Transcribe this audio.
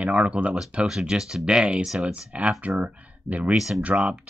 An article that was posted just today, so it's after the recent drop.